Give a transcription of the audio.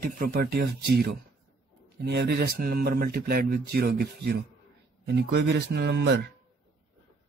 Property of zero, यानी every rational number multiplied with zero gives zero, यानी कोई भी rational number.